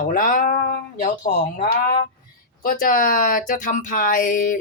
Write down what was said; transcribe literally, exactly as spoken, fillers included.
啦，有糖啦，ก็จะจะทำพาย。